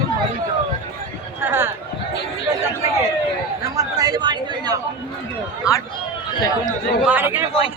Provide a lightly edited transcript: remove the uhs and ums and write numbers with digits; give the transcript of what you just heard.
আর বাড়ি গেলে।